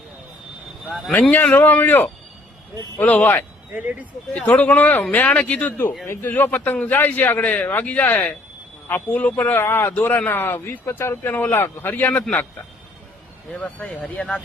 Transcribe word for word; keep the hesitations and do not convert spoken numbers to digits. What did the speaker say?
નન્યા રવા મળ્યો ઓલો ભાઈ. એ થોડું ઘણું મેં આને કીધું જ તું, મેં કીધું જો પતંગ જાય છે આગળ વાગી જાય, આ પુલ ઉપર આ દોરાના વીસ પચાસ રૂપિયાના ઓલા હરિયા નથી નાખતા. એ બસ સહી હરિયા.